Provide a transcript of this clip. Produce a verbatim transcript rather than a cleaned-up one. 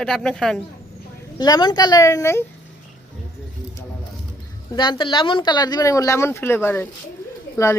এটা আপনি খান। লেমন কালারের নাই? দেন তো, লেমন কালার দিবেন এবং লেমন ফ্লেভারের। ললি।